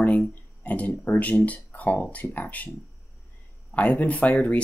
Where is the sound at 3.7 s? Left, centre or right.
Left.